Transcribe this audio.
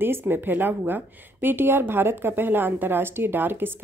देश में फैला हुआ PTR Bharat का पहला अंतर्राष्ट्रीय डार्क।